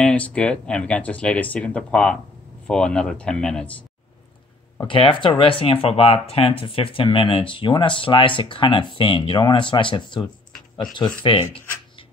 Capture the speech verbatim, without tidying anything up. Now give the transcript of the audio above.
It's good, and we can just let it sit in the pot for another ten minutes. Okay, after resting it for about ten to fifteen minutes, you wanna slice it kinda thin. You don't wanna slice it too, uh, too thick.